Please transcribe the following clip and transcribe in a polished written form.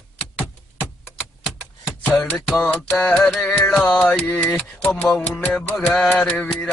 سڑکاں تے ریڑا اے، او ماؤ نے بغیر وی۔